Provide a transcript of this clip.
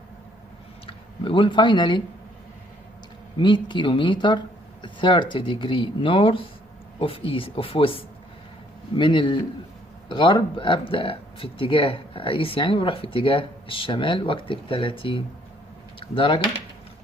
بيقول finally 100 كيلومتر 30 degree north of east of west، من الغرب أبدأ في اتجاه أقيس يعني، وأروح في اتجاه الشمال وأكتب 30 درجة.